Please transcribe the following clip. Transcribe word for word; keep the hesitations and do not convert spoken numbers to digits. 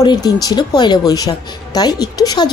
পরের দিন ছিল পয়লা বৈশাখ, তাই একটু সাজ।